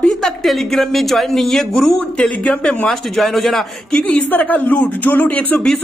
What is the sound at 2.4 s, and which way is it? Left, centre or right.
Speech, left.